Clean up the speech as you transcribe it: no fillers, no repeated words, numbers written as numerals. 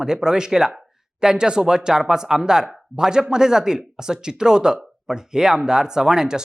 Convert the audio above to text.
प्रवेश केला. त्यांच्यासोबत 4-5 आमदार भाजपमध्ये जातील असं चित्र होतं, पण हे आमदार चव्हाण यांच्या.